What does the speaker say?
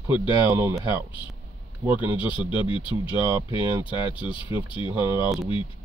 Put down on the house. Working in just a W-2 job, paying taxes, $1,500 a week.